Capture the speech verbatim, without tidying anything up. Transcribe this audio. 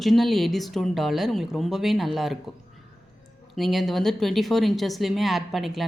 Original ஏடி stone dollar உங்களுக்கு ரொம்பவே நல்லாயிருக்கும். நீங்கள் இது வந்து டுவெண்ட்டி ஃபோர் இன்ச்சஸ்லேயுமே ஆட் பண்ணிக்கலாம்.